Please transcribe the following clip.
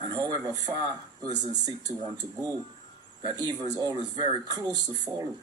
And however far persons seek to want to go, that evil is always very close to follow.